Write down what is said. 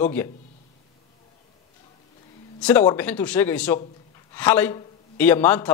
Ogyahay sida warbixintu sheegayso, xalay iyo maanta.